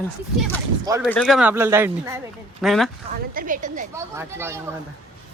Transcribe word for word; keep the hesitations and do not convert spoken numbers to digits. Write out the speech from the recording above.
Ball भेटेल का पण आपल्याला त्या? नाही भेटेल. नाही ना? हा, नंतर भेटून जाईल. वाट लागणार आता.